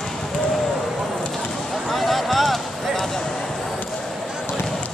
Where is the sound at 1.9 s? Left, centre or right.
Centre.